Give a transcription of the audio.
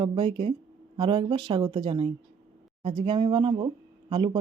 সবাইকে আরও একবার স্বাগত জানাই। আজকে আমি বানাবো আলু।